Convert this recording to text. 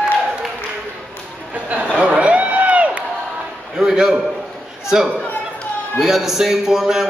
All right. Here we go. So, we got the same format.